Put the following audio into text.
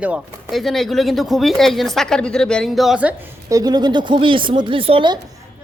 দেওয়া। এই জন্য এগুলো কিন্তু খুবই, এই জন্য চাকার ভিতরে ব্যারিং দেওয়া আছে, এগুলো কিন্তু খুবই স্মুথলি চলে।